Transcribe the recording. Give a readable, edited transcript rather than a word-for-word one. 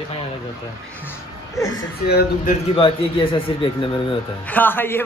सबसे ज़्यादा दुख दर्द की बात यह कि ऐसा सिर्फ एक नंबर में होता है। हाँ ये।